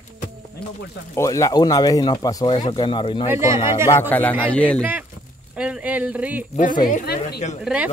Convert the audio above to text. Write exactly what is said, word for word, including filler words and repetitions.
O la- una vez y nos pasó eso que nos arruinó ahí con la vaca, la Nayeli. El, el ri, Bufe. El refri.